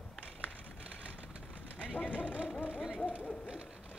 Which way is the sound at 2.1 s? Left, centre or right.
Right.